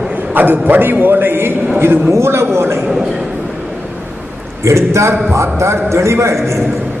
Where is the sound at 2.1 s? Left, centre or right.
Right.